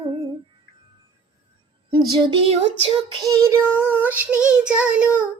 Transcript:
যদিও চোখে রোশনি জালো।